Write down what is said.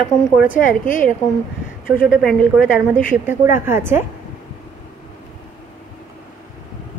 এরকম করেছে আর কি, এরকম ছোটো ছোটো প্যান্ডেল করে তার মধ্যে শিব ঠাকুর রাখা আছে।